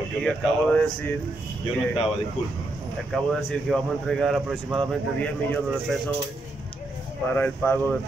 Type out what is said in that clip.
Y acabo de decir, Yo no estaba, disculpe. Acabo de decir que vamos a entregar aproximadamente 10 millones de pesos hoy para el pago de